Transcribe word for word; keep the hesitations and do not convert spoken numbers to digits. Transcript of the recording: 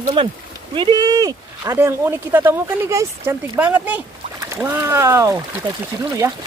Teman, widih, ada yang unik kita temukan nih guys. Cantik banget nih. Wow, kita cuci dulu ya.